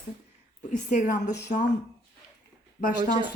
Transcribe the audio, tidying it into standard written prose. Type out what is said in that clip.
Bu Instagram'da şu an baştan